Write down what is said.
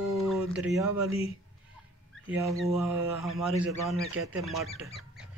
दरिया वाली या वो हमारी ज़बान में कहते हैं मट।